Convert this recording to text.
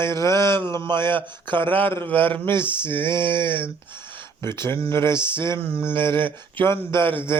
Ayrılmaya karar vermişsin. Bütün resimleri gönderdim.